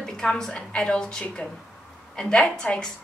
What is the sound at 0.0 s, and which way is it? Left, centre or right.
A woman's voice, centre.